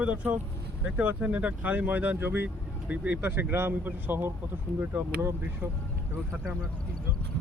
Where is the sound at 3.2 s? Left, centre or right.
Right.